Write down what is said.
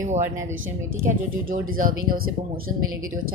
हो ऑर्गेनाइजेशन में, ठीक है। जो जो जो डिजर्विंग है उसे प्रमोशन मिलेगी, जो अच्छा।